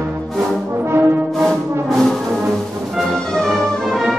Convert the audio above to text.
(no speech)